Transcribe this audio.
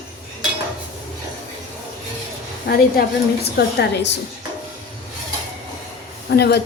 આ રીતે આપણે મિક્સ કરતા રહીશું અને.